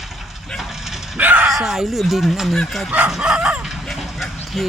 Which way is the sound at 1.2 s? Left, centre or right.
Right.